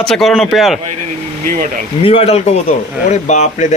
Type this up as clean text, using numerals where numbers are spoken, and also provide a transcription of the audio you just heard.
আচ্ছা, করানো pair. New adult. New adult কবুতর। ওরে বাপরে।